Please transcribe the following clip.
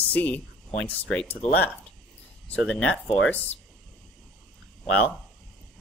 C points straight to the left. So the net force, well,